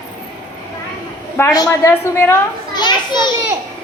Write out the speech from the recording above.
92માં 10 ઉમેરો. 82.